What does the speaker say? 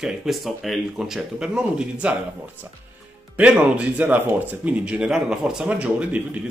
Ok? Questo è il concetto, per non utilizzare la forza. Per non utilizzare la forza e quindi generare una forza maggiore, devi utilizzare